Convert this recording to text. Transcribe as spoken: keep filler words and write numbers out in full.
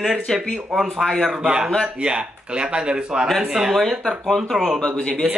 Cepi on fire Iya, banget. Iya, kelihatan dari suaranya. Dan semuanya terkontrol bagusnya. Biasanya.